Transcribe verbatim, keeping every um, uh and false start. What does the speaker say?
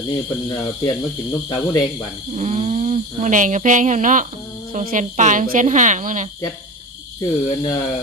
นี่เป็นเอ่อเปลี่ยนมากินนมตางูแดงบัด อืมหมูแดงก็แพงครับเนาะสองแสนปลายสองแสนห้ามื้อน่ะ เจ็ด ชื่ออันเอ่อ